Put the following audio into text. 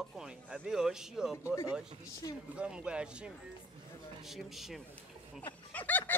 Ọkùnrin àbí ọ̀ṣì ọ̀bọ ọ̀ṣì because mo gba shim shim shim.